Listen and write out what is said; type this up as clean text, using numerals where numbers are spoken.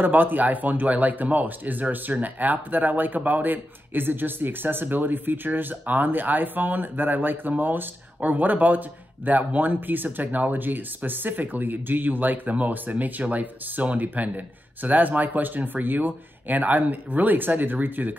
What about the iPhone do I like the most? Is there a certain app that I like about it? Is it just the accessibility features on the iPhone that I like the most? Or what about that one piece of technology specifically do you like the most that makes your life so independent? So that is my question for you. And I'm really excited to read through the